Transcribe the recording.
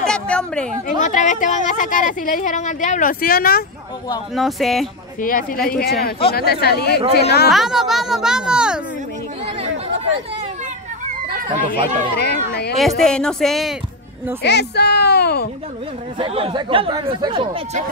Este hombre. En otra vez te van a sacar, así le dijeron al diablo, ¿sí o no? No sé. Sí, así le dijeron. Si no te salí, si no. ¡Vamos, vamos, vamos! ¿Cuánto falta? Tres, No sé, no sé. ¡Eso! Seco, seco, cambio, seco.